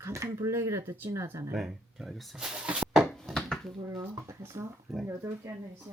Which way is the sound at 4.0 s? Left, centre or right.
Right.